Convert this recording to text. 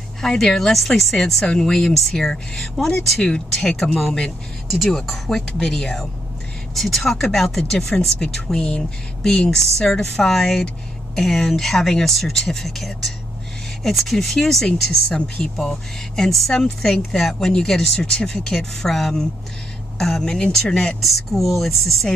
Hi there, Leslie Sansone Williams here. Wanted to take a moment to do a quick video to talk about the difference between being certified and having a certificate. It's confusing to some people, and some think that when you get a certificate from an internet school, it's the same.